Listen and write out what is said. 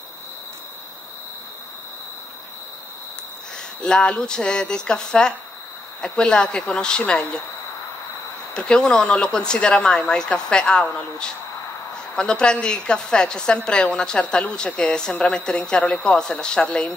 La luce del caffè è quella che conosci meglio, perché uno non lo considera mai, ma il caffè ha una luce. Quando prendi il caffè c'è sempre una certa luce che sembra mettere in chiaro le cose, lasciarle in